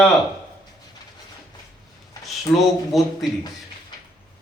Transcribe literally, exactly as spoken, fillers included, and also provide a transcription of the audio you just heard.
শ্লোক বত্রিশ।